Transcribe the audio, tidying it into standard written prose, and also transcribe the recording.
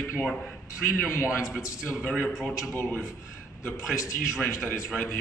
More premium wines, but still very approachable with the prestige range that is right